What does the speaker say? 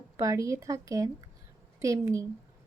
বাড়িয়ে থাকেন, তেমনি।